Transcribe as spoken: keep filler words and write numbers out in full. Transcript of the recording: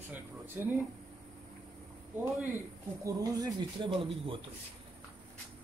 Procjeni. Ovi kukuruzi bi trebali biti gotovi.